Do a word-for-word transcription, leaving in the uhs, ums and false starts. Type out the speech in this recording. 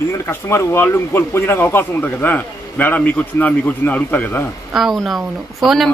ఎందుకంటే కస్టమర్ వాళ్ళు ఇంకోళ్ళు ఫోన్ చేయడానికి అవకాశం ఉంటుంది కదా, మేడం మీకు వచ్చిందా, మీకు వచ్చిందా అడుగుతారు కదా. అవునవును. ఫోన్.